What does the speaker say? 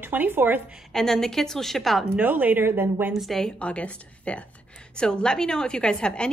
24th, and then the kits will ship out no later than Wednesday, August 5th. So let me know if you guys have any